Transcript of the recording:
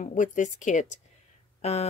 With this kit.